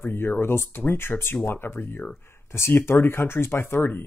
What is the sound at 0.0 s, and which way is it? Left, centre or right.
Speech, left.